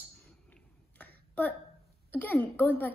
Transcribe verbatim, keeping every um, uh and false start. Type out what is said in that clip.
But again, going back.